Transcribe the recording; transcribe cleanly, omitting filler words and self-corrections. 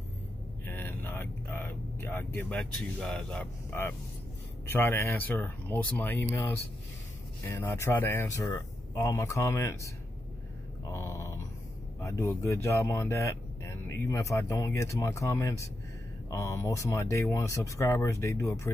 And I get back to you guys. I try to answer most of my emails, and I try to answer all my comments. I do a good job on that. And even if I don't get to my comments, most of my day one subscribers, they do a pretty